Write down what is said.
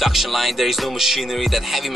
Production line, there is no machinery, that heavy